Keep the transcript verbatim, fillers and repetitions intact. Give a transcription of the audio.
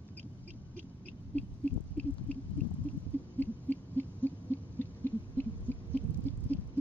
(no speech)